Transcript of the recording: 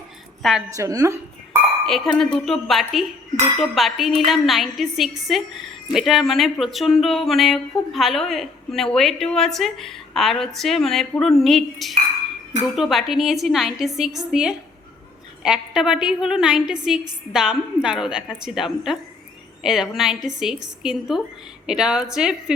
তার জন্য। এখানে দুটো বাটি নিলাম 96-এ। এটা মানে প্রচণ্ড মানে খুব ভালো, মানে ওয়েটও আছে আর হচ্ছে মানে পুরো নিট। দুটো বাটি নিয়েছি 96 দিয়ে। একটা বাটি হলো 96 দাম, দাঁড়াও দেখাচ্ছি দামটা। এই দেখো 96, কিন্তু এটা হচ্ছে।